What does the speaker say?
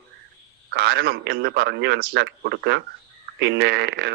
കാരണം എന്ന് പറഞ്ഞ് മനസ്സിലാക്കി കൊടുക്കുക. പിന്നെ.